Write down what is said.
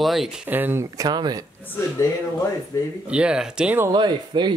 Like and comment. It's a day in the life, baby. Yeah, day in the life. There you